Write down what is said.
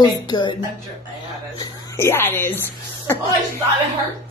Good. I had it. Yeah, it is. Oh, I thought it hurt.